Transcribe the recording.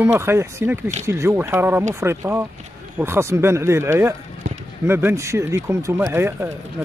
خاي حسينا كيفاش شتي الجو، الحرارة مفرطة والخصم بان عليه العياء، ما بانش عليكم نتوما عياء؟